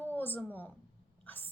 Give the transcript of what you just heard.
Розумом, а.